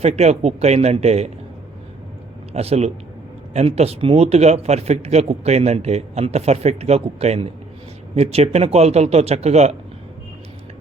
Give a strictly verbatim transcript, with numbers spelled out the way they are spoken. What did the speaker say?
పర్ఫెక్ట్గా కుక్ అయిందంటే, అసలు ఎంత స్మూత్గా పర్ఫెక్ట్గా కుక్ అయిందంటే అంత పర్ఫెక్ట్గా కుక్ అయింది. మీరు చెప్పిన కొలతలతో చక్కగా.